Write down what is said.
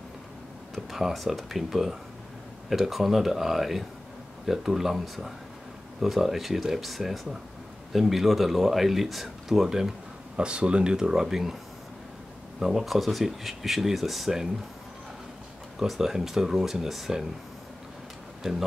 The pus of the pimple. At the corner of the eye, there are two lumps. Those are actually the abscess. Then below the lower eyelids, two of them are swollen due to rubbing. Now what causes it usually is the sand, because the hamster rolls in the sand. And